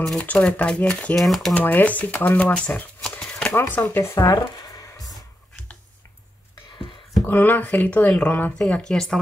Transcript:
Mucho detalle quién, cómo es y cuándo va a ser. Vamos a empezar con un angelito del romance y aquí está.